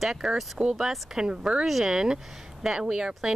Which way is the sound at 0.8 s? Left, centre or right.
Centre.